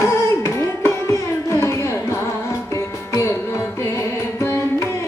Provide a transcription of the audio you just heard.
ಏಕೆ ನಿರ್ದಯನಾದೆ ಎಲ್ಲೋ ದೇವನೇ.